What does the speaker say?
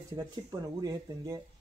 제가 팁번을 우려했던 게.